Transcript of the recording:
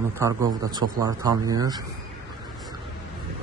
Tarqov da çoxları tanıyır.